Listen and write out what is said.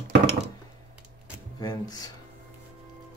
Więc.